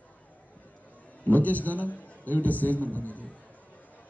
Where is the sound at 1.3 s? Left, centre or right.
Left.